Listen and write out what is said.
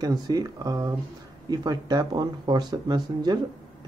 Can see if I tap on WhatsApp Messenger,